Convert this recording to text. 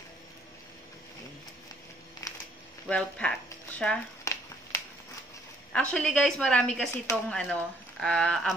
Okay. Well packed siya. Actually guys, marami kasi itong ano,